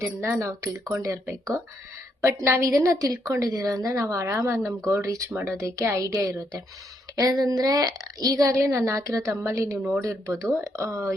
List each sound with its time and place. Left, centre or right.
0.0 s a woman's voice: right
4.4 s a woman's voice: right